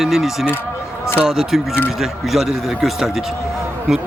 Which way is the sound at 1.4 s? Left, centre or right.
Centre.